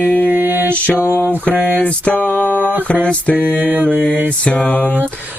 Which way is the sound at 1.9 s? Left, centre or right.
Left.